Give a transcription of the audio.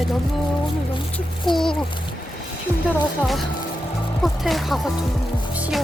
오늘 너무 춥고 힘들어서 호텔 가서 좀 쉬어.